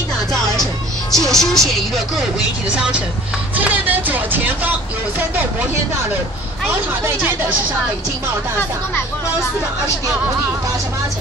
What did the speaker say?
打造而成，具有休闲娱乐购物为一体的商城。车站的左前方有三栋摩天大楼，宝塔带尖的是上海金茂大厦，高420.5米，88层。